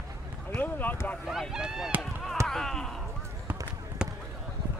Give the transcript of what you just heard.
I know they're not back line, that's why they're so deep.